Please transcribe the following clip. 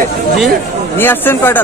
জি। নিয়ে আসছেন কয়টা?